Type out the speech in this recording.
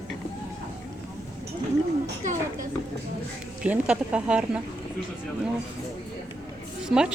Пінка така гарна. Ну, смачно.